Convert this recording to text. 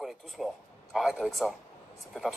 On est tous morts. Arrête avec ça. C'est peut-être un